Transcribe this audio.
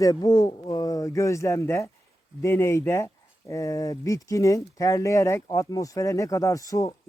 Bu gözlemde, deneyde bitkinin terleyerek atmosfere ne kadar su